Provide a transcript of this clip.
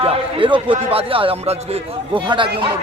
এরও প্রতিবাদে আমরা আজকে গোঘাট ১ নম্বর।